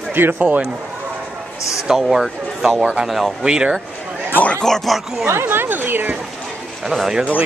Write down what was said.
Beautiful and stalwart, I don't know, leader. Parkour, parkour! Why am I the leader? I don't know, you're the leader.